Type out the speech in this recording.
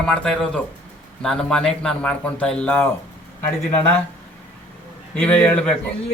ಮಾಡ್ತಾ ಇರೋದು. ನನ್ನ ಮನೆಗೆ ನಾನು ಮಾಡ್ಕೊತಾ ಇಲ್ಲ. ಮಾಡಿದ್ದೀನಣ್ಣ, ನೀವೇ ಹೇಳ್ಬೇಕು.